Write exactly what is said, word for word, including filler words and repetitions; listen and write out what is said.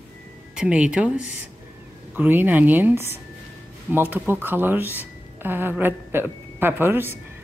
Tomatoes, green onions, multiple colors, uh, red peppers.